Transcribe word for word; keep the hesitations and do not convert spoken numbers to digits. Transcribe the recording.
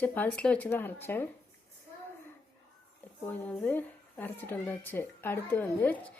பல்ஸில் வச்சு தான் அரைச்சேன். இப்போது இது வந்து அரைச்சிட்டு வந்தாச்சு. அடுத்து வந்து.